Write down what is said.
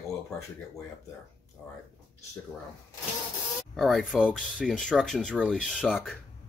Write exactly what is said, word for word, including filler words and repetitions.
Oil pressure get way up there. All right, stick around. All right, folks, the instructions really suck.